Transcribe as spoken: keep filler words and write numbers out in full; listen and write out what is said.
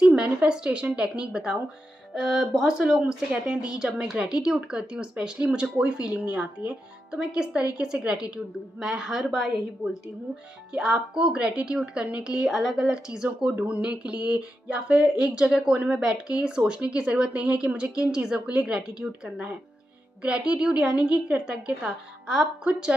Manifestation technique बताऊं। बहुत से लोग मुझसे कहते हैं दी जब मैं ग्रेटिट्यूड करती हूँ स्पेशली मुझे कोई फीलिंग नहीं आती है, तो मैं किस तरीके से ग्रेटिट्यूड दूँ। मैं हर बार यही बोलती हूँ कि आपको ग्रेटिट्यूड करने के लिए अलग अलग चीज़ों को ढूंढने के लिए या फिर एक जगह कोने में बैठ के ये सोचने की ज़रूरत नहीं है कि मुझे किन चीज़ों के लिए ग्रेटिट्यूड करना है। ग्रेटिट्यूड यानी कि कृतज्ञता, आप खुद चल।